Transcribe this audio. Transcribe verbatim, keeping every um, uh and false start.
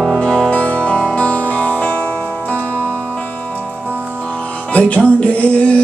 They turned